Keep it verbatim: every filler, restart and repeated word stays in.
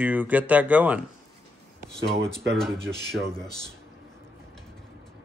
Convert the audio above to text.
To get that going. So it's better to just show this.